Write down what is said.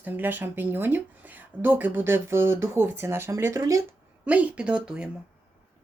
Для шампіньйонів. Доки буде в духовці наш омлет-рулет, ми їх підготуємо.